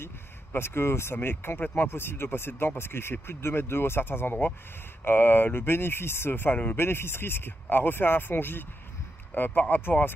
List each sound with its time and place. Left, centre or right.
0.0 s speech: left